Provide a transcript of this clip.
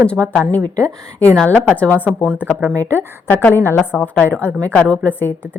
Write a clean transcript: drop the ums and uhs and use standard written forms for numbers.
கொஞ்சமாக தண்ணி விட்டு இது நல்லா பச்சை வாசம் போனதுக்கு அப்புறமேட்டு தக்காளியும் நல்லா சாஃப்ட் ஆயிரும். அதுக்குமே கருவேப்பிலை சேர்த்துட்டு.